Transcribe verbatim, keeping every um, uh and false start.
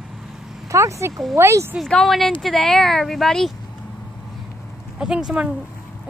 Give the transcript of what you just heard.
Toxic waste is going into the air, everybody. I think someone.